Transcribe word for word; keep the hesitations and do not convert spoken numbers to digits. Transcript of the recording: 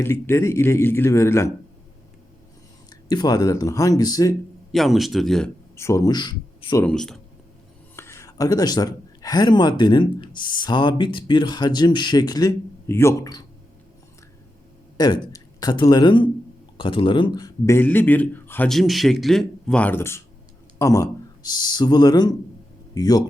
Özellikleri ile ilgili verilen ifadelerden hangisi yanlıştır diye sormuş sorumuzda. Arkadaşlar, her maddenin sabit bir hacim şekli yoktur. Evet, katıların katıların belli bir hacim şekli vardır. Ama sıvıların yok.